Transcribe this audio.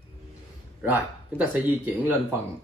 Rồi, chúng ta sẽ di chuyển lên phần.